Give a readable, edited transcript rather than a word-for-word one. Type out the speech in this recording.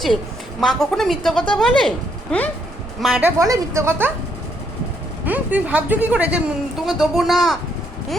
মা কখনো মিথ্যা কথা বলে? হুম, মা এটা বলে মিথ্যা কথা? হুম, তুমি ভাবছো কি করে যে তোমাকে দেবো না? হুম?